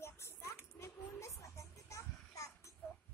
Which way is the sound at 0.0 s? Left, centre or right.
Left.